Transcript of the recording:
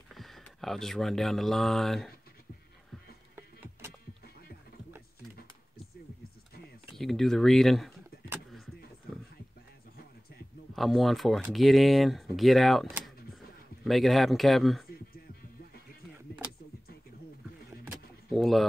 I'll just run down the line. You can do the reading. I'm one for get in, get out, make it happen, Captain. We'll